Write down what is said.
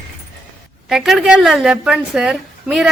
ఎక్కడికి వెళ్ళాలి చెప్పండి సార్. మీరు.